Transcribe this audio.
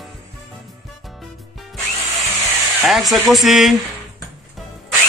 Eksekusi.